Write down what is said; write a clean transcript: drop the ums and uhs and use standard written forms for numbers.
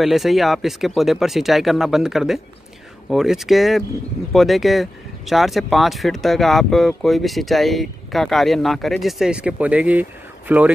पहले से ही आप इसके पौधे पर सिंचाई करना बंद कर दें और इसके पौधे के 4 से 5 फीट तक आप कोई भी सिंचाई का कार्य ना करें, जिससे इसके पौधे की फ्लोरिंग।